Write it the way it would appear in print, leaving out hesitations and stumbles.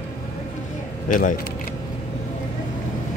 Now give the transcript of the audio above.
They're like.